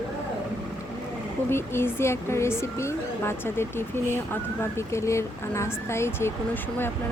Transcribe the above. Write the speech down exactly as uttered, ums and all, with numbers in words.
খুবই ইজি একটা রেসিপি, বাচ্চাদের টিফিনে অথবা বিকেলের নাস্তায় যে কোনো সময় আপনারা।